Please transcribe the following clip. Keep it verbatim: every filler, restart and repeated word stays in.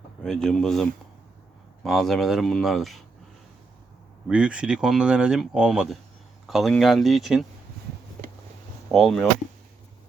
Ve cımbızım. Malzemelerim bunlardır. Büyük silikonla denedim, olmadı. Kalın geldiği için olmuyor.